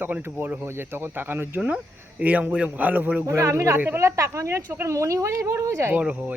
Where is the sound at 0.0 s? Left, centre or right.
Right.